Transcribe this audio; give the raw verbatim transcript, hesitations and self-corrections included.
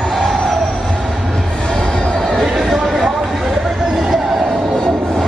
Keep it driving hard, give it everything you got.